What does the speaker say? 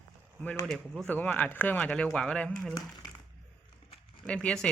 ผมไม่รู้เดี๋ยวผมรู้สึกว่ามันอาจเครื่องมันอาจจะเร็วกว่าก็ได้ไม่รู้ เล่น PS4